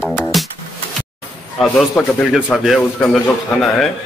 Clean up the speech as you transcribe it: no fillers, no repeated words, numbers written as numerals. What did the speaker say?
हाँ दोस्तों, कपिल की शादी है, उसके अंदर जो खाना है।